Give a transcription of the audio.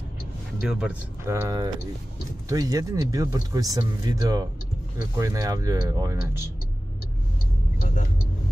Billboard, to je jedini billboard koji sam video koji najavljuje ovaj meč. Pa da.